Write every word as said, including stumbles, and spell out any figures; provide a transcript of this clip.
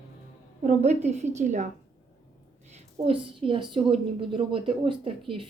Робити фітіля. Ось я сьогодні буду робити ось такий.